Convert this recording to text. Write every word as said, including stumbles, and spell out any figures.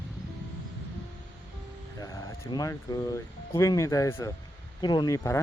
야, 정말 그 구백 미터에서 불어오는 이 바람.